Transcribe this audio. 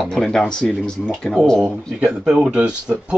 Pulling down ceilings and knocking out. Or you get the builders that pull.